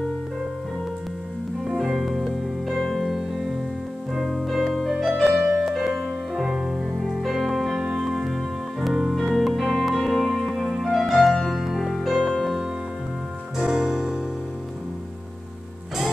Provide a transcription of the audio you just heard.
(no speech)